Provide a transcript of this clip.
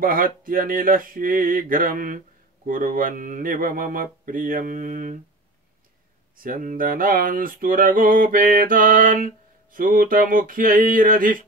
वहत्यनिलः शीघ्रं कुर्वन्निव मम प्रियम्। स्यन्दनांस्तुरगोपेतान् सूतमुख्यैरधिष्।